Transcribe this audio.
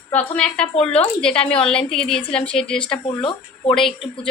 প্রথমে একটা পরলো, যেটা আমি অনলাইন থেকে দিয়েছিলাম সেই ড্রেসটা পরলো, পরে একটু পুজো।